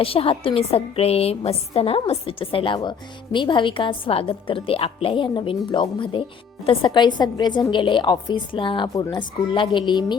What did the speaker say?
कसे आहात तुम्ही सगळे? मस्त ना? मस्तच असायला हवं. मी भाविका स्वागत करते आपल्या या नवीन ब्लॉगमध्ये. तर सकाळी सगळेजण गेले ऑफिसला, पूर्ण स्कूलला गेली. मी.